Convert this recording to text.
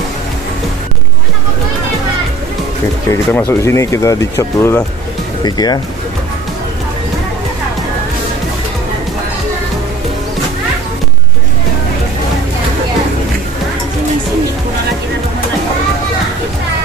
Oke, kita masuk sini, kita dicop dulu lah. Oke ya.